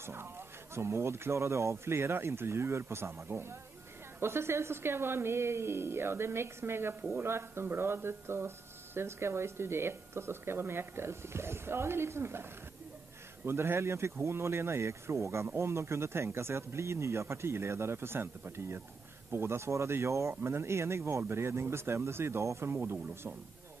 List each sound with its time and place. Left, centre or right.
0.0 s a sound: right
0.7 s speech: right
13.5 s speech: right